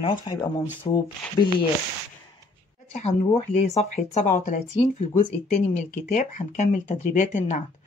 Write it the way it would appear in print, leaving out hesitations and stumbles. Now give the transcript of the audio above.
فهيبقى منصوب بالياء. دلوقتي هنروح لصفحة 37 في الجزء الثاني من الكتاب، هنكمل تدريبات النعت.